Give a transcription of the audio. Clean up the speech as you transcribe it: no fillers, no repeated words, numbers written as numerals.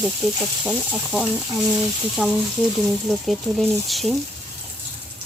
দেখতেই পাচ্ছেন। এখন আমি একটি চামচ দিয়ে ডিমগুলোকে তুলে নিচ্ছি।